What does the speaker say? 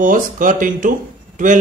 Was cut into 12.